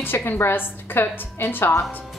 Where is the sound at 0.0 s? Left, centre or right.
Left.